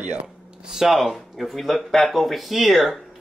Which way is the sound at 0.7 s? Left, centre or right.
Centre.